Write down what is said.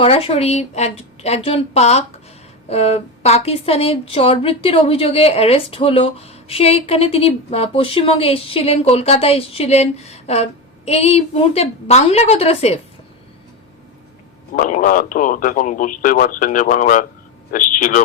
সরাসরি একজন পাকিস্তানের চরবৃত্তির অভিযোগে অ্যারেস্ট হলো, সেইখানে তিনি পশ্চিমবঙ্গে এসেছিলেন, কলকাতায় এসেছিলেন। এই মুহূর্তে বাংলা কতটা সেফ? বাংলা তো দেখুন, বুঝতেই পারছেন যে বাংলা এসছিল।